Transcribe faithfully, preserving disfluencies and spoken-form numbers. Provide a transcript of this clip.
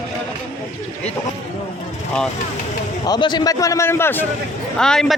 Oh. Oh, boss, invite mo naman, boss. Ah, invite.